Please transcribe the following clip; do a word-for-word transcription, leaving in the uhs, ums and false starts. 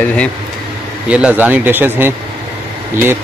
हैं। ये लज़ानी डिशेस हैं ये।